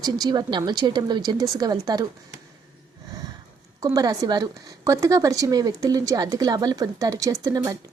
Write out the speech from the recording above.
వాటిని అమలు చేయడంలో విజయం దిశగా వెళ్తారు. కుంభరాశి వారు కొత్తగా పరిచయమయ్యే వ్యక్తుల నుంచి ఆర్థిక లాభాలు పొందుతారు. చేస్తున్న